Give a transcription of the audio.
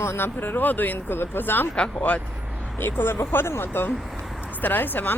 На природу, інколи по замках. От. І коли виходимо, то стараюся вам.